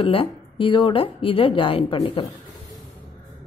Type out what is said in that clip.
இல்லை, இதோட இதை ஜாயின் பண்ணிக்கலாம்.